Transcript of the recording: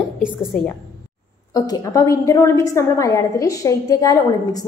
Discuss ചെയ്യാം. Okay, അപ്പോൾ winter Olympics നമ്മൾ മലയാളത്തിൽ ശൈത്യകാല ഒളിമ്പിക്സ്.